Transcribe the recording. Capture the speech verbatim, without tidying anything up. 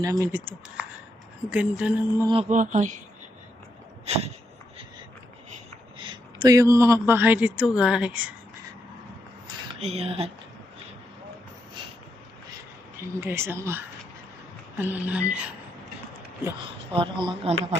Namin dito. Ang ganda ng mga bahay. Ito yung mga bahay dito, guys. Ayan. Ayan guys, ang mga ano namin. Loh, parang mag ano.